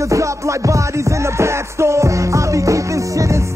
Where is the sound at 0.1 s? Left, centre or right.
Right.